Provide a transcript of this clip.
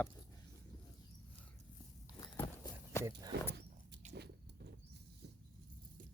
เสร็จ